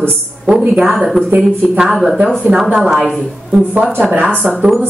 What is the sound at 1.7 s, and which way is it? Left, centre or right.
Speech, centre.